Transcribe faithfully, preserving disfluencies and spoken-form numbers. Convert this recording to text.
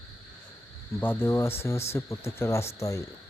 বাদেও আছে হচ্ছে প্রত্যেকটা রাস্তায়।